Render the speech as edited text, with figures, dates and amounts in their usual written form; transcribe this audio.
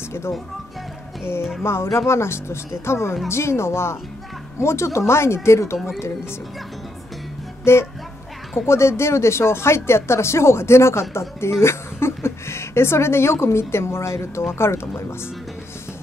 けど、まあ裏話として多分ジーノはもうちょっと前に出ると思ってるんですよ。でここで出るでしょう、はいってやったら志保が出なかったっていうそれでよく見てもらえると分かると思います。